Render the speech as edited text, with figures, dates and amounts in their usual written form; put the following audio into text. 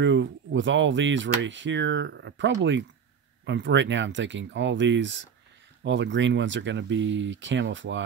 With all these right here, right now I'm thinking all the green ones are going to be camouflage.